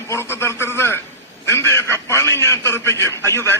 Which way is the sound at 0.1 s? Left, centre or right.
Left.